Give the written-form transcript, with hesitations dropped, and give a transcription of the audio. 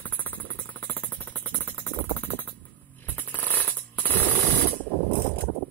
(no speech)